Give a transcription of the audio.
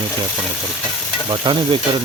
ಮೇಥಿ ಹಾಕ್ಕೊಂಡೆ ಸ್ವಲ್ಪ. ಬಟಾಣಿ ಬೇಕಾದ್ರೆ.